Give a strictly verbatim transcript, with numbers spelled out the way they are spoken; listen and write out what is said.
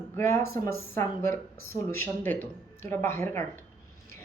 सगळ्या समस्यांवर सोल्युशन देतो, तुला बाहेर काढतो.